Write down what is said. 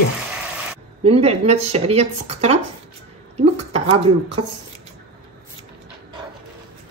من بعد ما الشعرية تسقطرات نقطعها بالمقص.